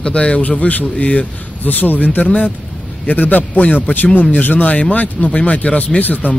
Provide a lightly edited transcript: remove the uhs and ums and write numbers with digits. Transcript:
Когда я уже вышел и зашел в интернет, я тогда понял, почему мне жена и мать, ну, понимаете, раз в месяц там.